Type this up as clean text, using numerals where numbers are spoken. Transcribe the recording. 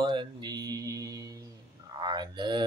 على.